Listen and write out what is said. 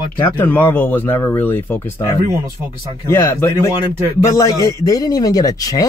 Captain Marvel was never really focused on. Everyone was focused on killing him. They didn't want him to. But like, they didn't even get a chance.